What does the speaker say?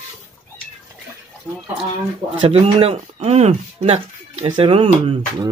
Sabi mo nang, nak. Sarap.